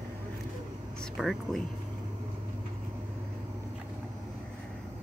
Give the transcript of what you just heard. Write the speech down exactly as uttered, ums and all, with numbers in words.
Sparkly.